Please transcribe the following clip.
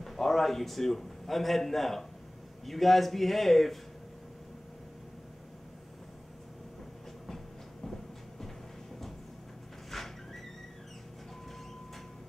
All right, you two. I'm heading out. You guys behave.